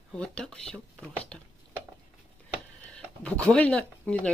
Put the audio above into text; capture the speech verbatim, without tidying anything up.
Вот так все просто. Буквально, не знаю,